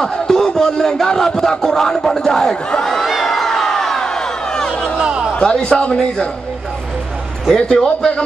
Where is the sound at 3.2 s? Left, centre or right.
Centre.